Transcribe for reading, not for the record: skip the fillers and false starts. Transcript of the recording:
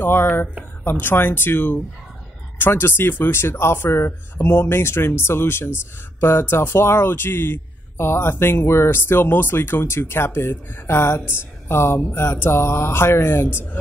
Are trying to see if we should offer more mainstream solutions. But for ROG, I think we're still mostly going to cap it at higher end.